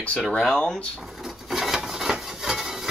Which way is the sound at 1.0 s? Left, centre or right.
Centre.